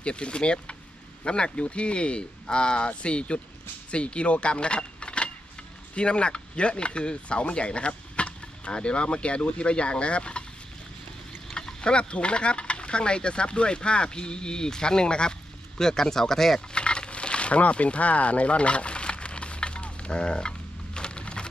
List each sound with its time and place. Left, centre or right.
0.0 s speech: left
11.5 s speech: left
16.7 s a sound: left